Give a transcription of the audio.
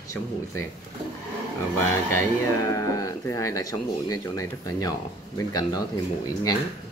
Sống mũi tẹt. Và cái thứ hai là sống mũi ngay chỗ này rất là nhỏ, bên cạnh đó thì mũi ngắn.